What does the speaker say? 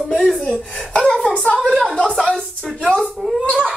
Amazing. And I'm from Saturday and Science Studios.